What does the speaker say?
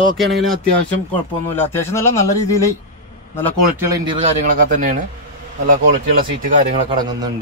ഒക്കെ ആണെങ്കിലും അത്യാവശ്യം കുഴപ്പമൊന്നുമില്ല. അത്യാവശ്യം നല്ല രീതിയിൽ നല്ല ക്വാളിറ്റിയുള്ള ഇന്റീരിയർ കാര്യങ്ങളൊക്കെ തന്നെയാണ്. നല്ല ക്വാളിറ്റിയുള്ള സീറ്റ് കാര്യങ്ങളൊക്കെ അടങ്ങുന്നുണ്ട്.